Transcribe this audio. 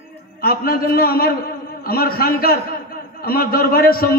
আপনার জন্য আমার খানকার, আমার দরবারের।